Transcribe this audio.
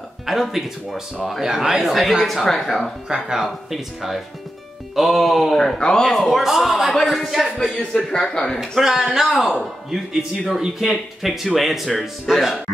I don't think it's Warsaw. Yeah, I think it's Krakow. Krakow. I think it's Kyiv. Oh. Oh. It's Warsaw. Oh, but you said Krakow next. But I know. You, it's either, you can't pick two answers. Yeah.